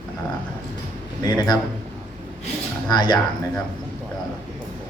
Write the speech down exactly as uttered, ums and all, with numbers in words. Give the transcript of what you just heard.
อ่า นี้นะครับ ห้าอย่างนะครับก็